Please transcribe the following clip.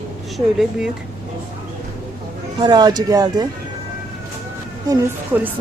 Şöyle büyük para ağacı geldi. Henüz kolisi.